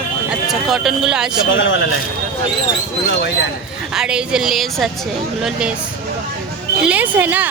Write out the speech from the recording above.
আচ্ছা, কটনগুলো আছে। बगल वाला लाइन पूरा वही लाइन है। আর এই যে লেস আছে, এগুলো লেস, লেস है না?